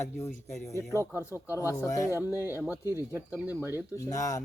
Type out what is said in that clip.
જેવું જ કર્યો છે. એટલો ખર્ચો કરવા છતાં એમને એમાંથી રિઝલ્ટ તમને મળ્યું હતું સાહેબ? ના.